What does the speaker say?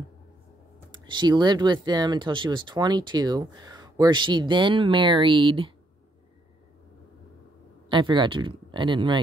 She lived with them until she was 22, where she then married, I didn't write.